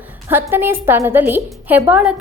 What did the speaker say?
10ನೇ ಸ್ಥಾನದಲ್ಲಿ ಹೆಬ್ಬಾಳ.